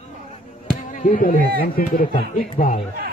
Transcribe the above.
Kita lihat langsung ke depan Iqbal.